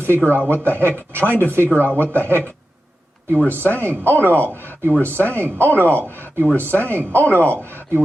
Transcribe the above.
Figure out what the heck, trying to figure out what the heck you were saying. Oh no. You were saying. Oh no. You were saying. Oh no. You